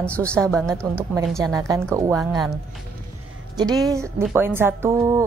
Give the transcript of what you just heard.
Susah banget untuk merencanakan keuangan. Jadi di poin 1.